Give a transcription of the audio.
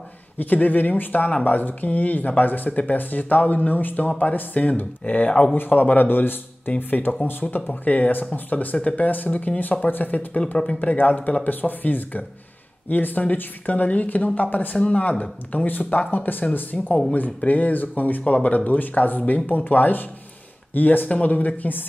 E que deveriam estar na base do CNIS, na base da CTPS digital e não estão aparecendo. Alguns colaboradores têm feito a consulta porque essa consulta da CTPS do CNIS só pode ser feita pelo próprio empregado, pela pessoa física. E eles estão identificando ali que não está aparecendo nada. Então isso está acontecendo sim com algumas empresas, com os colaboradores, casos bem pontuais. E essa tem uma dúvida que